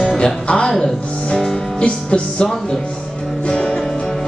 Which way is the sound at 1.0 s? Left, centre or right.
Left.